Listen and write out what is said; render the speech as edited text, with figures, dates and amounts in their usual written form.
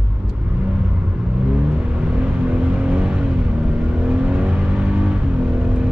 (no speech)